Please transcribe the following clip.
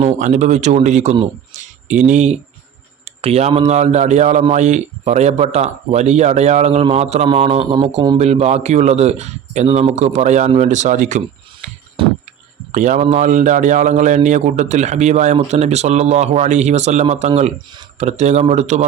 അനുഭവിച്ചു കൊണ്ടിരിക്കുന്നു. ഇനി ഖിയാമത്ത് അടയാളമായി പറയപ്പെട്ട വലിയ അടയാളങ്ങൾ മാത്രമാണ് നമുക്ക് മുമ്പിൽ ബാക്കിയുള്ളത് എന്ന് നമുക്ക് പറയാൻ വേണ്ടി സാധിക്കും. ഖിയാമത്ത് അടയാളങ്ങൾ എണ്ണിയ കൂട്ടത്തിൽ ഹബീബായ മുത്തുനബി സല്ലല്ലാഹു അലൈഹി വസല്ലമ തങ്ങൾ പ്രത്യേകം എടുത്തു.